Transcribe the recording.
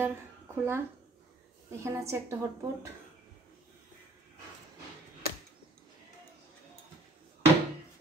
খোলা, এখানে আছে একটা হটপট।